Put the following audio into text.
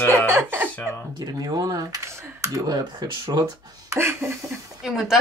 Да, все. Гермиона делает хедшот. И мы так.